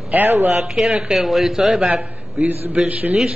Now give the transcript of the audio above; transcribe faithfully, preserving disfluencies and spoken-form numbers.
Ella, what are you talking about?